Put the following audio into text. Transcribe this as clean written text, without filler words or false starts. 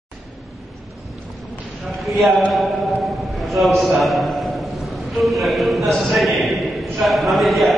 Шахрияр, пожалуйста, тут же, тут на сцене, Шах Мамедьяр.